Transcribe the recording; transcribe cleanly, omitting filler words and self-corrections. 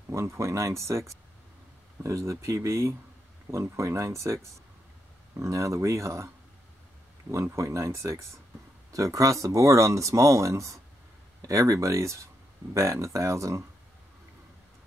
1.96. There's the PB, 1.96. And now the Wiha, 1.96. So across the board on the small ones, everybody's batting 1,000.